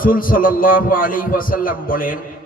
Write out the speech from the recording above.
রাসূল সাল্লাল্লাহু আলাইহি ওয়াসাল্লাম বলেন,